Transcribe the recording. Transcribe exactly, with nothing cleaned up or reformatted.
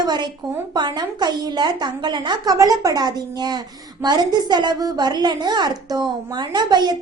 வரைக்கும் பணம் கையில தங்கலைன்னா கவலைப்படாதீங்க. மருந்து செலவு வரலன்னு அர்த்தம். மன.